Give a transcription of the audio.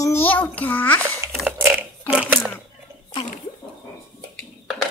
Ini udah matang.